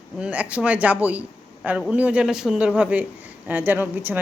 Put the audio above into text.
এক সময় যাবই, আর উনিও যেন সুন্দরভাবে যেন বিছানা।